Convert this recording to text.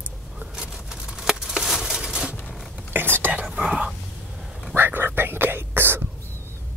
Instead of uh, regular pancakes.